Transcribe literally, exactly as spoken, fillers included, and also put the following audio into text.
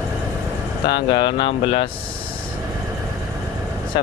Tanggal enam belas.